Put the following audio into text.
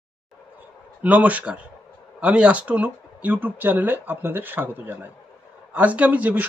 নমস্কার, আমি অ্যাস্ট্রোনুপ ইউটিউব চ্যানেলে আপনাদের স্বাগত জানাই। আজকে আমি যে বিষয়